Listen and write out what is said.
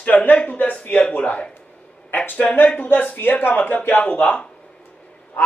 External to the sphere बोला है। External to the sphere का मतलब क्या होगा?